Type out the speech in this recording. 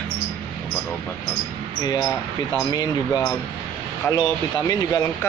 Obat-obat paling. Iya, vitamin juga. Kalau vitamin juga lengkap.